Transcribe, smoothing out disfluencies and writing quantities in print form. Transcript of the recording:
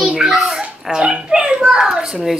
Use. If you want to lose.